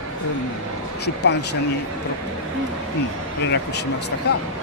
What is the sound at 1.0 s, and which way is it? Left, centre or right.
Speech, left.